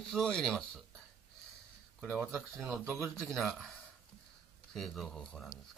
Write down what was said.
を入れます。これは私の独自的な製造方法なんです。